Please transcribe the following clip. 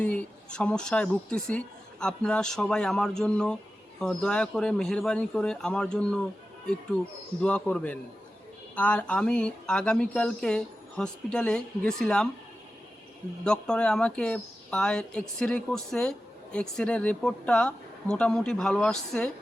সমস্যায় ভুগতেছি। আপনারা সবাই আমার জন্য দয়া করে মেহেরবানি করে আমার জন্য একটু দোয়া করবেন। আর আমি আগামীকালকে হসপিটালে গেছিলাম, ডক্টরে আমাকে পায়ের এক্স রে করছে। এক্স রে রিপোর্টটা মোটামুটি ভালো আসছে।